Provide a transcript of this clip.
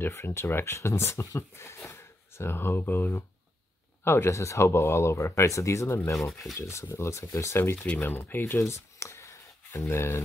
Different directions. So Hobo. Oh, it just says Hobo all over. All right, so these are the memo pages. So it looks like there's 73 memo pages. And then